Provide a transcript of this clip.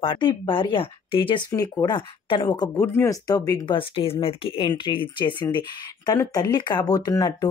పాటు భార్య తేజస్విని కూడా తను ఒక గుడ్ న్యూస్తో big boss stage మీదకి ఎంట్రీ ఇచ్చేసింది. తను తల్లి కాబోతున్నట్టు.